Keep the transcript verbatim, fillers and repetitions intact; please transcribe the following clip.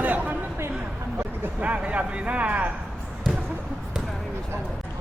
มันไม่เป็นอ่ะ หน้าขยับไปหน้า